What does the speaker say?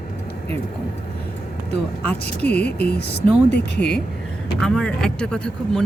এরকম। তো আজকে এই স্নো দেখে আমার একটা কথা খুব মনে